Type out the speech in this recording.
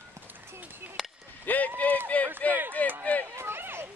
Dig, dig, dig, dig, dig, dig.